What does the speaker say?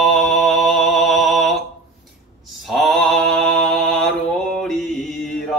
사로리라.